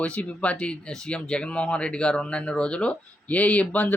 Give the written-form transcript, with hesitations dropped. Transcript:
YCP party CM Jaganmohan Reddy గారు ఉన్నన్ని రోజులు ఏ ఇబ్బందులు.